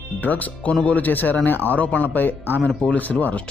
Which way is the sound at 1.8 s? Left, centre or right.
Left.